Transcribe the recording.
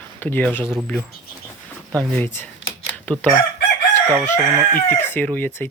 Тоді я вже зроблю. Так, дивіться. Тут цікаво, що воно і фіксує цей.